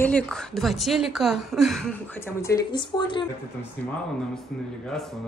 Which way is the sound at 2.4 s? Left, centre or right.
Centre.